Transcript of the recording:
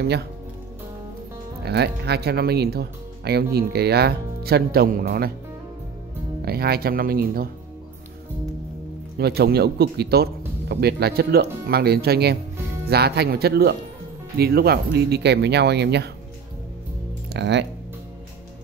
Em nhá. Đấy, 250.000 thôi. Anh em nhìn cái chân trồng của nó này. Đấy, 250.000 thôi. Nhưng mà chống nhiễu cực kỳ tốt, đặc biệt là chất lượng mang đến cho anh em. Giá thành và chất lượng đi lúc nào cũng đi kèm với nhau anh em nhá. Đấy.